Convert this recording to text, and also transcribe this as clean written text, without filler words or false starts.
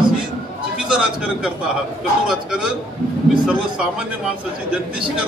चुकीचं राजकारण करता आहात. कटू राजकारण मी सर्वसामान्य माणसाची जनतेशी.